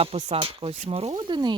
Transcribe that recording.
Посадка ось смородини.